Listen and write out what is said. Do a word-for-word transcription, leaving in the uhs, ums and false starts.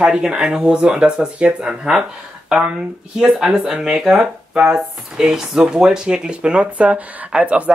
Cardigan, eine Hose und das, was ich jetzt anhab. Ähm, hier ist alles an Make-up, was ich sowohl täglich benutze, als auch